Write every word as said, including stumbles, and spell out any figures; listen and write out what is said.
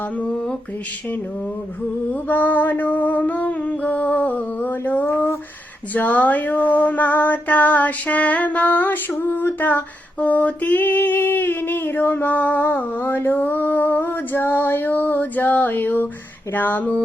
কৃষ্ণ ভুবন মঙ্গল। জয় মাতা শ্যামা সুতা অতি নির্মল। জয় জয় রাম।